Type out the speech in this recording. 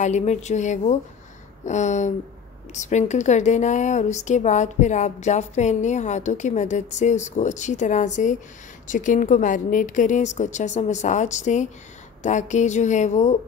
काली मिर्च जो है वो स्प्रिंकल कर देना है। और उसके बाद फिर आप ग्लव पहन लें, हाथों की मदद से उसको अच्छी तरह से चिकन को मैरिनेट करें, इसको अच्छा सा मसाज दें ताकि जो है वो।